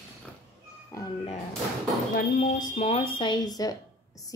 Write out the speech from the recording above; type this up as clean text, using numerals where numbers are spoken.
And one more small size.